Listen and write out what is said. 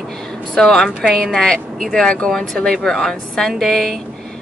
So I'm praying that either I go into labor on Sunday.